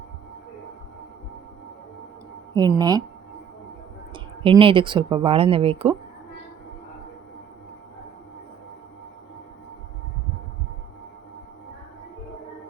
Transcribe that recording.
ಎಣ್ಣೆ ಇದಕ್ಕೆ ಸ್ವಲ್ಪ ಭಾಳನೇ ಬೇಕು.